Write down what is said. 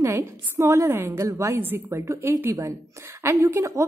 Smaller angle y is equal to 81. And you can